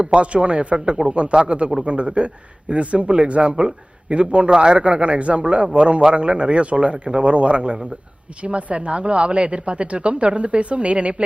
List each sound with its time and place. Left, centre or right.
0.0 s a man's voice: right